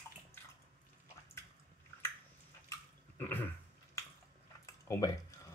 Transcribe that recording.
好味。